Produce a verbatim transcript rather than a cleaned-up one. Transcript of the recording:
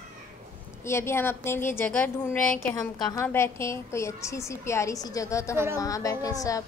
ये अभी हम अपने लिए जगह ढूंढ रहे हैं कि हम कहाँ बैठें, कोई अच्छी सी प्यारी सी जगह, तो हम वहाँ बैठे सब।